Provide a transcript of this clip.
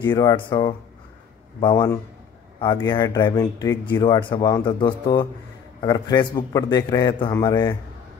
0852 आ गया है, driving trick 0852। तो दोस्तों अगर फेसबुक पर देख रहे हैं तो हमारे।